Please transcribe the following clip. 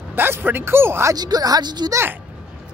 That's pretty cool. How'd you do that?